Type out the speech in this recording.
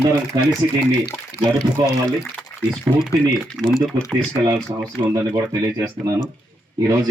అందరం కలిసి దీన్ని జరుపుకోవాలి. ఈ స్ఫూర్తిని ముందుకు తీసుకెళ్లాల్సిన అవసరం ఉందని కూడా తెలియజేస్తున్నాను. ఈరోజు.